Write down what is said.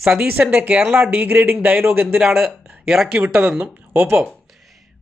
സതീശന്റെ Kerala degrading dialogue എന്തിനാണ് ഇറക്കി വിട്ടതെന്നും ഒപ്പം